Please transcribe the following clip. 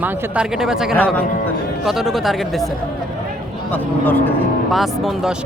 মাংসের টার্গেটে বেচা কেনা হবে? কতটুকু টার্গেট দিচ্ছেন? 5 মণ 10 কেজি। 5 মণ 10।